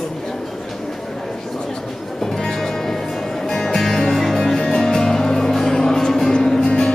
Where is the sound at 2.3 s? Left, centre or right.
Centre.